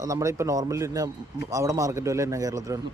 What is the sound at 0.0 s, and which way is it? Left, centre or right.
A man's voice, centre.